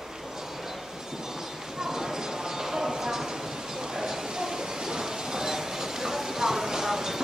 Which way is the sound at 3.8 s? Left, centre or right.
Centre.